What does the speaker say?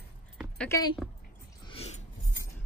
Okay.